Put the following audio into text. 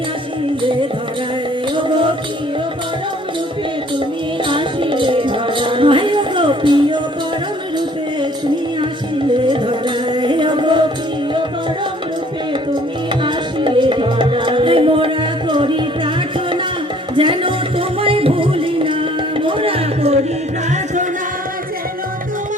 আসিলে ধরায়। ওগো প্রিয় পরম রূপে তুমি আসিলে ধরায়। ওগো প্রিয় পরম রূপে তুমি আসিলে ধরায়। ওগো প্রিয় পরম রূপে তুমি আসিলে ধরায়। মোরা করি প্রার্থনা যেন তোমায় ভুলি না। মোরা করি প্রার্থনা যেন।